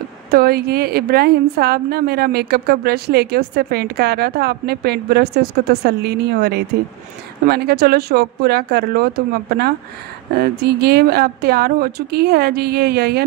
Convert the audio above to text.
तो ये इब्राहिम साहब ना मेरा मेकअप का ब्रश लेके उससे पेंट कर रहा था, अपने पेंट ब्रश से उसको तसल्ली नहीं हो रही थी। तो मैंने कहा चलो शौक़ पूरा कर लो तुम अपना। जी ये अब तैयार हो चुकी है जी। ये यही।